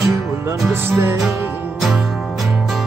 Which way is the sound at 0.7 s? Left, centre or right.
Right.